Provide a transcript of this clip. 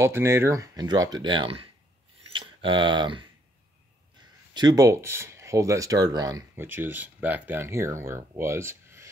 Alternator and dropped it down. Two bolts hold that starter on, which is back down here where it was.